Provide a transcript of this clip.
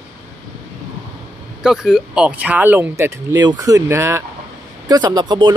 ก็คือออกช้าลงแต่ถึงเร็วขึ้นนะฮะ ก็สำหรับขบวน